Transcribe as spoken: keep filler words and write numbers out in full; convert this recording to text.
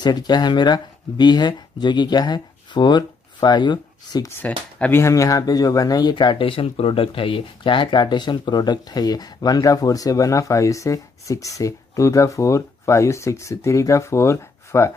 Set क्या है मेरा बी है, जो कि क्या है four five six है। अभी हम यहाँ पे जो बना है ये कार्टेशियन प्रोडक्ट है। ये क्या है, कार्टेशियन प्रोडक्ट है। ये वन का फोर से बना, फाइव से सिक्स से, टू का four five six, three का फोर।